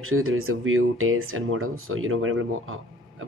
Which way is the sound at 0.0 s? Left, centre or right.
Right.